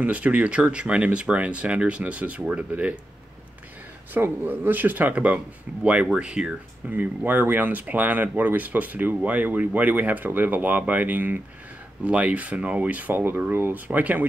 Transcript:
From the Studio Church, my name is Brian Sanders, and this is Word of the Day. So let's just talk about why we're here. I mean, why are we on this planet? What are we supposed to do? Why do we have to live a law-abiding life and always follow the rules? Why can't we